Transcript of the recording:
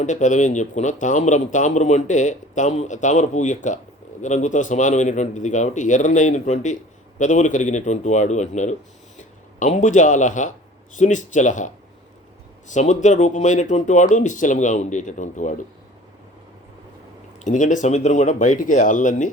అంటే పెదవి అని చెప్పుకున్నాం. తామ్రం అంటే తామర పువ్వు యొక్క రంగుతో సమానమైనటువంటిది కాబట్టి ఎర్రనైనటువంటి పెదవులు కలిగినటువంటి వాడు అంటున్నారు. అంబుజాలహ సునిశ్చలహ, సముద్ర రూపమైనటువంటి వాడు, నిశ్చలంగా ఉండేటటువంటి వాడు. ఎందుకంటే సముద్రం కూడా బయటికి అల్లన్నీ.